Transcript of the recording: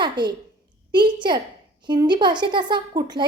आहे. टीचर, हिंदी भाषेत असा कुठलाही